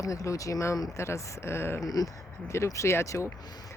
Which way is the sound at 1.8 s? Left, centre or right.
Left.